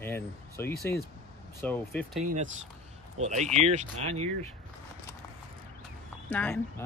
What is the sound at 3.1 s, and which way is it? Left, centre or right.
Speech, centre.